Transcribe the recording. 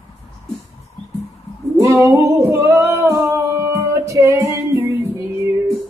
Whoa, whoa, tender years.